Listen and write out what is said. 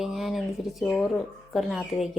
ഞാൻ ഇച്ചിരി ചോറ് കുക്കറിനകത്ത് വയ്ക്കും.